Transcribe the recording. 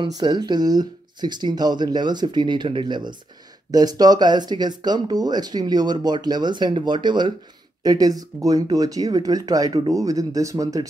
Sell till 16,000 levels, 15,800 levels. The stock Iostik has come to extremely overbought levels, and whatever it is going to achieve, it will try to do within this month.